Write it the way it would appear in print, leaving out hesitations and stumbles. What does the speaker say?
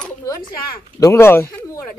Đúng rồi.